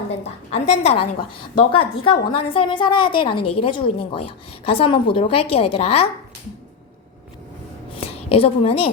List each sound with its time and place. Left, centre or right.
0.1 s a woman's voice: left
8.0 s a woman's voice: left